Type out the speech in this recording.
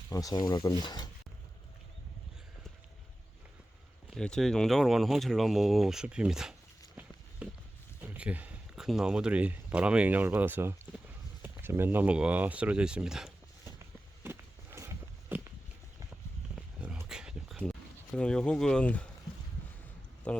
사용을 할 겁니다. 예, 저희 농장으로 가는 황철나무 숲입니다. 이렇게 큰 나무들이 바람의 영향을 받아서 몇 나무가 쓰러져 있습니다. 이렇게 큰. 그다음 이 흙은 다른.